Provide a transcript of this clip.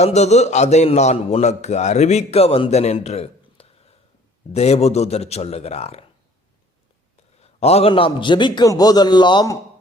நடந்தது, அதை நான் உனக்கு அறிவிக்க வந்தேன் என்று தேவதூதர் சொல்லுகிறார். ஆக நாம் ஜெபிக்கும் போதெல்லாம்